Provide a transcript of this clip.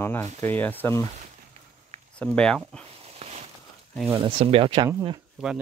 Nó là cây sâm béo, hay gọi là sâm béo trắng nhé các bác.